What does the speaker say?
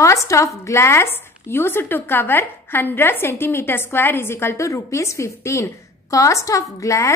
Cost of glass used to cover 100 centimeter square is equal to rupees 15. Cost of glass.